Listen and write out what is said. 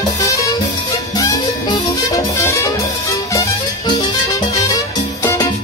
(no speech)